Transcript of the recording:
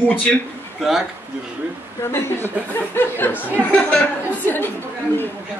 Путин. Так, держи.